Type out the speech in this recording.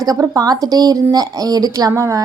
அதுக்கப்புறம் பார்த்துட்டே இருந்தேன், எடுக்கலாமா.